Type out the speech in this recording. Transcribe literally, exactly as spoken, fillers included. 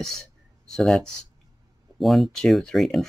So that's one, two, three, and